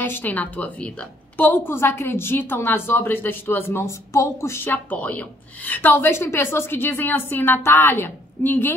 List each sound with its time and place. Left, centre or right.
0.0 s a woman's voice: left
1.7 s a woman's voice: left
4.6 s a woman's voice: left
5.7 s a woman's voice: left